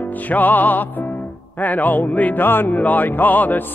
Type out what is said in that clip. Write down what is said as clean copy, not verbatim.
Chaff, and only done like all the.